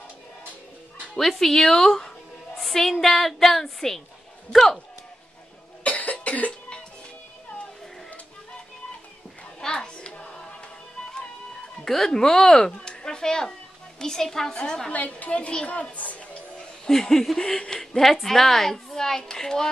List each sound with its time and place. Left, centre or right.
1.1 s a woman's voice: centre
5.9 s cough: left
9.6 s music: centre
11.8 s a woman's voice: centre; by 16.3 s left
16.8 s a woman's voice: centre